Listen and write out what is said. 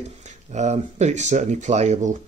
But it's certainly playable.